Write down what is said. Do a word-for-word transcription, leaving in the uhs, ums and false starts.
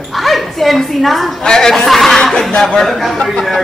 Ay! Si M C na! Ay, M C could never.